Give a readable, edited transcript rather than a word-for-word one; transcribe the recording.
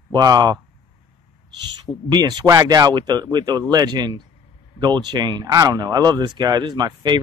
While being swagged out with the legend gold chain. I don't know. I love this guy. This is my favorite.